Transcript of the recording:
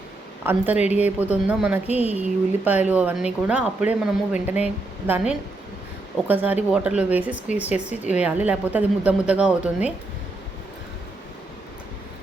అంత రెడీ అయిపోతుందో మనకి ఈ ఉల్లిపాయలు అవన్నీ కూడా, అప్పుడే మనము వెంటనే దాన్ని ఒకసారి వాటర్లో వేసి స్క్వీజ్ చేసి వేయాలి, లేకపోతే అది ముద్ద ముద్దగా అవుతుంది.